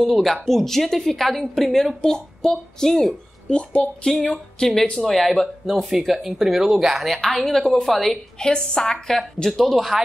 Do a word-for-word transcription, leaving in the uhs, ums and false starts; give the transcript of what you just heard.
Lugar. Podia ter ficado em primeiro por pouquinho. Por pouquinho Kimetsu no Yaiba não fica em primeiro lugar, né? Ainda, como eu falei, ressaca de todo o hype.